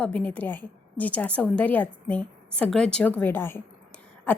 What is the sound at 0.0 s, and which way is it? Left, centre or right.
A woman's voice, centre.